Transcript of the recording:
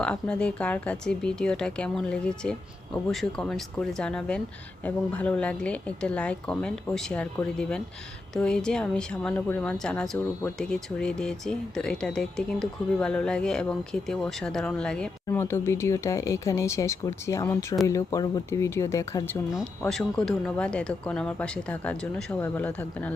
আপনাদের কার কাছে ভিডিওটা কেমন লেগেছে অবশ্যই কমেন্টস করে জানাবেন এবং ভালো লাগলে একটা লাইক, কমেন্ট ও শেয়ার করে দিবেন। তো এই যে আমি সামান্য পরিমাণ চানাচুর উপর থেকে ছড়িয়ে দিয়েছি। তো এটা দেখতে কিন্তু খুবই ভালো লাগে এবং খেতেও অসাধারণ লাগে। এর মতো ভিডিওটা এখানেই শেষ করছি। আমন্ত্রণ রইল পরবর্তী ভিডিও দেখার জন্য। অসংখ্য ধন্যবাদ এতক্ষণ আমার পাশে থাকার জন্য। সবাই ভালো থাকবেন।